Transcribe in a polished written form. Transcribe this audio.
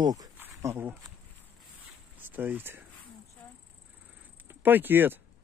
А, во. Стоит. Пакет.